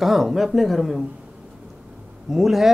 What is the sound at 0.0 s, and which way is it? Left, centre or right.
Speech, centre.